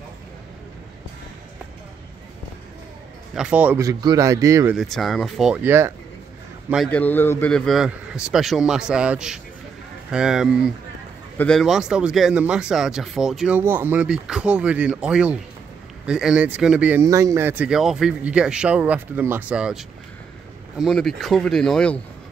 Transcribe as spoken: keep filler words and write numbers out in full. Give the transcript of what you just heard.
I thought it was a good idea at the time. I thought, yeah, might get a little bit of a, a special massage. Um, but then whilst I was getting the massage, I thought, you know what, I'm gonna be covered in oil. And it's gonna be a nightmare to get off. You get a shower after the massage. I'm gonna be covered in oil.